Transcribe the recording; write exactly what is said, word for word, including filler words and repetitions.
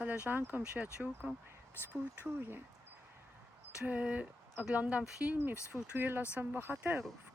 Koleżankom, przyjaciółkom, współczuję. Czy oglądam film i współczuję losom bohaterów.